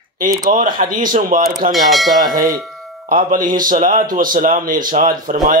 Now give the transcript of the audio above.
एक और हदीस मुबारक में आता है, आप अलैहिस्सलातु वस्सलाम ने इरशाद फरमाया।